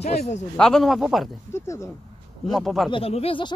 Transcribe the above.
Ce ai văzut? Avem numai pe parte. Du-te, da. Numai pe parte. Dar nu vezi așa?